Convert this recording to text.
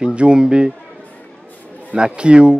Kinjumbi na Kiu.